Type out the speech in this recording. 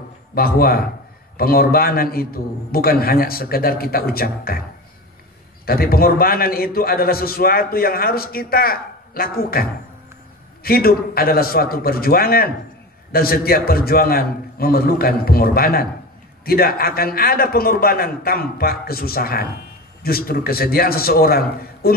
Bahwa pengorbanan itu bukan hanya sekedar kita ucapkan, tapi pengorbanan itu adalah sesuatu yang harus kita lakukan. Hidup adalah suatu perjuangan, dan setiap perjuangan memerlukan pengorbanan. Tidak akan ada pengorbanan tanpa kesusahan. Justru kesediaan seseorang.